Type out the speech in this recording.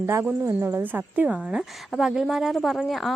ഉണ്ടാകുന്നു എന്നുള്ളത് സത്യമാണ്. അപ്പോൾ അഖിൽമാരാർ പറഞ്ഞ ആ